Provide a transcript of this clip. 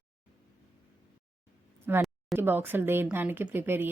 ఇవన్నీ బాక్సులు దేని దానికి ప్రిపేర్.